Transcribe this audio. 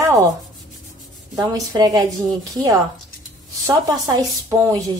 Ó, dá uma esfregadinha aqui, ó. Só passar a esponja.